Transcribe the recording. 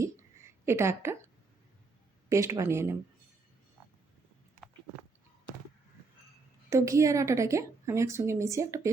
এটা একটা পেস্ট বানিয়ে নেব। তো ঘি আর আটাটাকে আমি একসঙ্গে মিশিয়ে একটা পেস্ট।